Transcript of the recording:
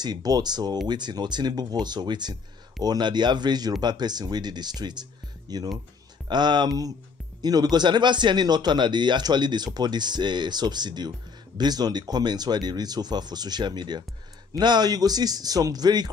Bots or waiting, or Tinubu bots or waiting, or na the average Yoruba person wey dey the street, you know. Because I never see any northerner they actually they support this subsidy based on the comments why they read so far for social media. Now you go see some very